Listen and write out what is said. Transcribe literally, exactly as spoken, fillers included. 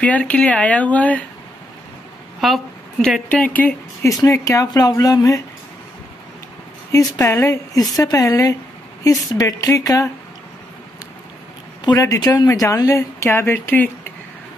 Repair के लिए आया हुआ है। अब देखते हैं कि इसमें क्या प्रॉब्लम है। इस पहले इससे पहले इस बैटरी का पूरा डिटेल में जान ले क्या बैटरी।